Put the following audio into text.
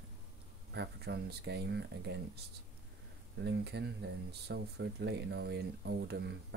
Pappajohn's game against Lincoln, then Salford, Leyton Orient, Oldham,